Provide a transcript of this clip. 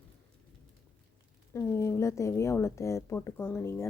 எவ்வளோ தேவையோ அவ்வளோ போட்டுக்கோங்க நீங்கள்.